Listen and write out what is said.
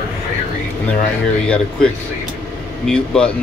And then right here you got a quick mute button.